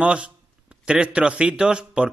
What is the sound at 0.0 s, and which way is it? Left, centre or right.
A man's voice, right.